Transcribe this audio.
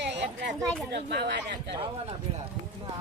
એકલા દૂધના માવાના કરે. માવાના ભેળા. દૂધના.